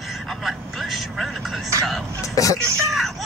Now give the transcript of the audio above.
I'm like, Bush roller coaster. What the fuck is that?